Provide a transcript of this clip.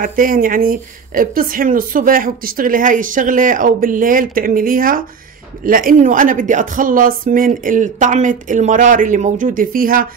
ساعتين، يعني بتصحي من الصبح وبتشتغلي هاي الشغلة أو بالليل بتعمليها، لأنه أنا بدي اتخلص من طعمة المرار اللي موجودة فيها.